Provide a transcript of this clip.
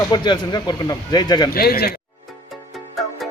Support చేయాల్సిందిగా కోరుకుంటాం. జై జగన్. జై జగన్.